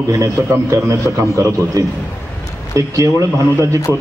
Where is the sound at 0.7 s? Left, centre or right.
Right.